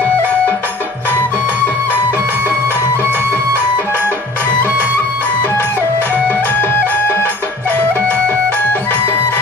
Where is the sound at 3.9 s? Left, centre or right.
Left.